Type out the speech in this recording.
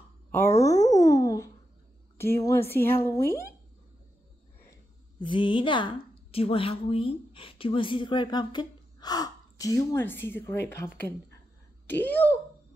Oh, do you want to see Halloween? Xena, do you want Halloween? Do you want to see the Great Pumpkin? Do you want to see the Great Pumpkin? Do you?